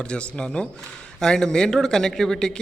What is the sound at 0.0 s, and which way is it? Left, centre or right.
A man's voice, centre.